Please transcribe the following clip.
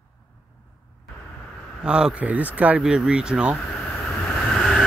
Okay, this got to be the regional.